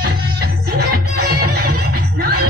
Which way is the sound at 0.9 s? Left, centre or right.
Right.